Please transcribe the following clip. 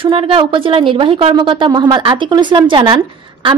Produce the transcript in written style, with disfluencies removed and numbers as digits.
সোনারগাঁও উপজেলা নির্বাহী কর্মকর্তা মোহাম্মদ আতিকুল ইসলাম জানান, আমি